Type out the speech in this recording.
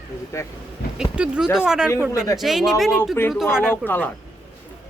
এই যে দেখেন। একটু দ্রুত অর্ডার করবেন, যেই নেবেন একটু দ্রুত অর্ডার করবেন। কালার।